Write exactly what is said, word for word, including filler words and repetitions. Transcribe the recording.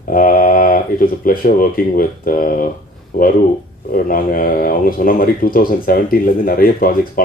It was a pleasure working with Varu. நாங்கள் அவங்க சொன்ன மாதிரி டூ தௌசண்ட் செவன்டீன்லேருந்து நிறைய ப்ராஜெக்ட்ஸ்.